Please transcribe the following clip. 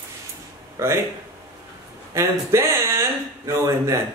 Right? And then, no, and then.